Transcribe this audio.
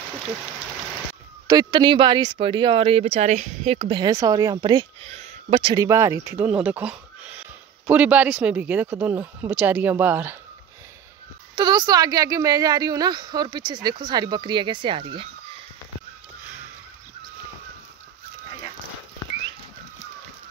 तो इतनी बारिश पड़ी और ये बेचारे एक भैंस और यहाँ पर बछड़ी बाहर ही थी, दोनों देखो पूरी बारिश में भीगे, देखो दोनों बेचारियाँ बाहर। तो दोस्तों आगे आगे मैं जा रही हूँ ना, और पीछे से देखो सारी बकरियाँ कैसे आ रही है।